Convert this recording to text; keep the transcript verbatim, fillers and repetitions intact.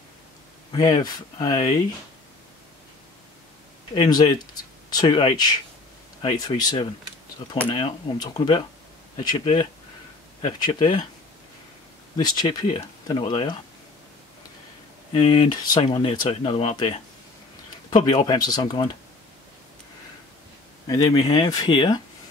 We have a M Z two H eight three seven. So I point out what I'm talking about. That chip there, that chip there, this chip here. Don't know what they are. And same one there too, another one up there. Probably op amps of some kind. And then we have here